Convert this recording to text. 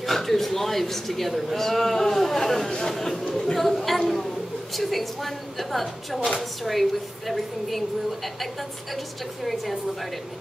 Characters' lives together was. Well, and two things. One, about Joe Walton's story with everything being blue. That's just a clear example of art at